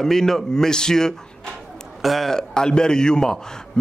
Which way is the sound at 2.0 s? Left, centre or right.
Centre.